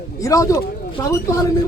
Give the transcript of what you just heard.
ఈరోజు ప్రభుత్వాలు.